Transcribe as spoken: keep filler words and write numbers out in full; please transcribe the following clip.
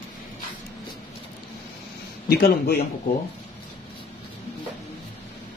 Di kalunggoy ang kuko.